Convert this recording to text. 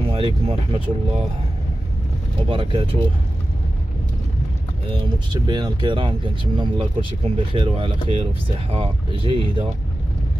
عليكم ورحمة الله وبركاته. متتبعينا الكرام، كنتمنى من الله كلشي يكون بخير وعلى خير وفي صحة جيدة.